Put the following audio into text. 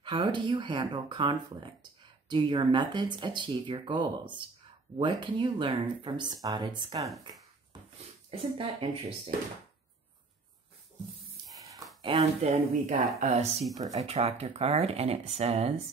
How do you handle conflict? Do your methods achieve your goals? What can you learn from Spotted Skunk? Isn't that interesting? And then we got a super attractor card, and it says,